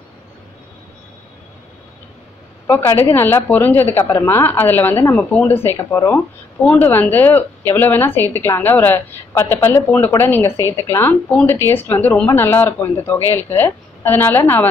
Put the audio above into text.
இப்போ கடுகு நல்லா பொரிஞ்சதுக்கு அப்புறமா அதில் வந்து நம்ம பூண்டு சேர்க்க போகிறோம். பூண்டு வந்து எவ்வளோ வேணால் சேர்த்துக்கலாங்க. ஒரு 10 பல்லு பூண்டு கூட நீங்கள் சேர்த்துக்கலாம். பூண்டு டேஸ்ட் வந்து ரொம்ப நல்லாயிருக்கும் இந்த தொகையலுக்கு. அதனால் நான்